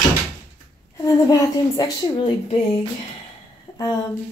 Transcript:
And then the bathroom's actually really big.